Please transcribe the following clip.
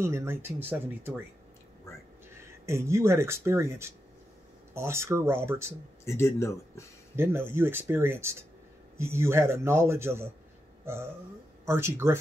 In 1973. Right. And you had experienced Oscar Robertson. And didn't know it. Didn't know it. You experienced, you had a knowledge of Archie Griffin.